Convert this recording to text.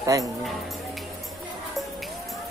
Tank.